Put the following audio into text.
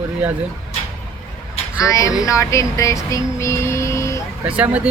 अजून? I am not interesting me. कशामध्ये?